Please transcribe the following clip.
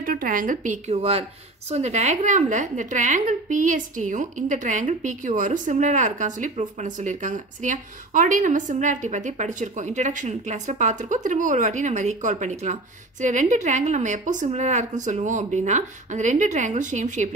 To triangle PQR. So இந்த டயக்ராமில் இந்த triangle பிஎஸ்டியும் இந்த ட்ரையாங்கிள் பிக்யூஆரும் சிமிலராக இருக்கான்னு சொல்லி ப்ரூஃப் பண்ண சொல்லியிருக்காங்க. சரியா? ஆல்ரெடி நம்ம சிமிலாரிட்டி பற்றி படிச்சிருக்கோம், இன்ட்ரடக்ஷன் கிளாஸில் பார்த்துருக்கோம். திரும்ப ஒரு வாட்டி நம்ம ரீகால் பண்ணிக்கலாம். சரி, ரெண்டு ட்ரையாங்கிள் நம்ம எப்போ சிமிலராக இருக்குன்னு சொல்லுவோம் அப்படின்னா அந்த ரெண்டு ட்ரையாங்கிள் சேம் ஷேப்ல.